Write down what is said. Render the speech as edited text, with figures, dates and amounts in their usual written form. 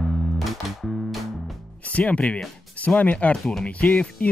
Всем привет! С вами Артур Михеев и